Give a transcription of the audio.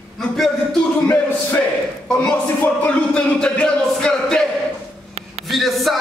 Nu perde tudu menus fé. Pamó si for pa luta nu ta da nos karaté. Vida é.